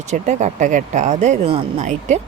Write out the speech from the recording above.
വെച്ചിട്ട് കട്ട കെട്ടാതെ ഇത് നന്നായിട്ട്.